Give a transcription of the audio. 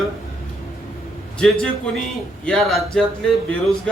जे जे कोणी या राज्यातले बेरोजगार.